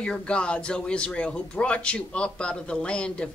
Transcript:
Your gods, O Israel, who brought you up out of the land of